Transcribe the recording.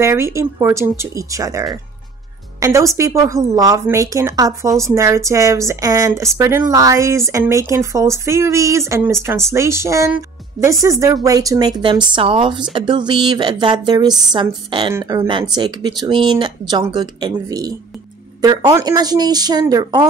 Very important to each other. And those people who love making up false narratives and spreading lies and making false theories and mistranslation, this is their way to make themselves believe that there is something romantic between Jungkook and V. Their own imagination, their own